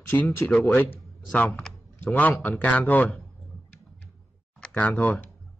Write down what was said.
9 trị đối của x. Xong, đúng không? Ấn can thôi. Can thôi.